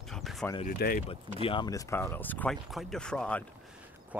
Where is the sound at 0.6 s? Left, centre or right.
Left.